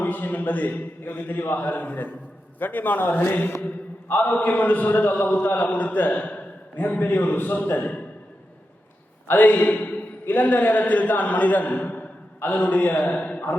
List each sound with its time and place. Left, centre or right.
0.0 s a man's voice: left
9.2 s a man's voice: left
13.1 s a sound: left